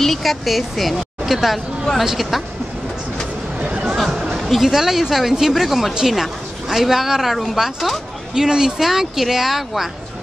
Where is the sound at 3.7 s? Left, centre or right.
Right.